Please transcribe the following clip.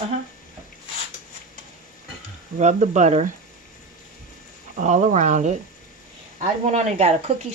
Rub the butter all around it. I went on and got a cookie